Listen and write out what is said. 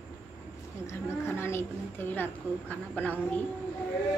घर में खाना नहीं बनी थी, अभी रात को खाना बनाऊंगी।